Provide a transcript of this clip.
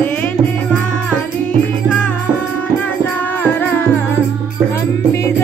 देने वाली का नजारा हम भी।